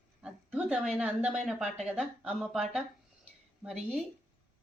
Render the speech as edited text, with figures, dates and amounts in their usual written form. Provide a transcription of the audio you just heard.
అద్భుతమైన అందమైన పాట కదా అమ్మ పాట. మరి.